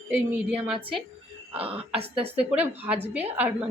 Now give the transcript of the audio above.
এই মিডিয়াম আছে আস্তে আস্তে করে ভাজবে আর।